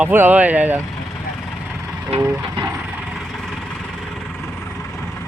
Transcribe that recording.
เอาพุ่นเอาไว้ใส่จัง โอ้